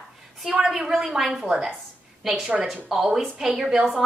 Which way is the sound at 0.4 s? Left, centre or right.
Centre.